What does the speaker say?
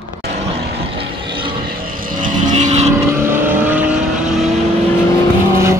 (no speech)